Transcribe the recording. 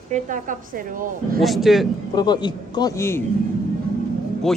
ベータカプセルを押して、これが1回5